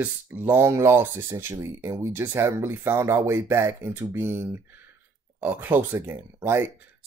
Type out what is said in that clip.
Just long lost, essentially, and we just haven't really found our way back into being close again, right?